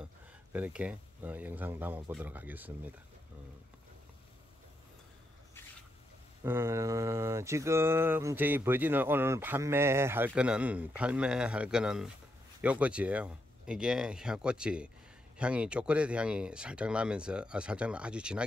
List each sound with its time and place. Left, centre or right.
0.0 s speech: centre
6.4 s a sound: centre
12.6 s speech: centre